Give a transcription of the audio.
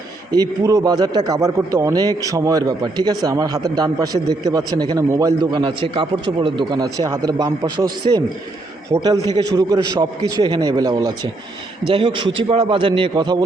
এই পুরো বাজারটা কাভার করতে অনেক সময়ের ব্যাপার, ঠিক আছে। আমার হাতের ডান পাশে দেখতে পাচ্ছেন এখানে মোবাইল দোকান আছে, কাপড় চোপড়ের দোকান আছে, হাতের বাম পাশেও সেম হোটেল থেকে শুরু করে সব কিছু এখানে অ্যাভেলেবল আছে। যাই হোক, সূচিপাড়া বাজার নিয়ে কথা।